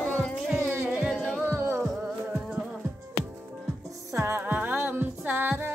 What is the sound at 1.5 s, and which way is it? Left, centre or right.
Music, right.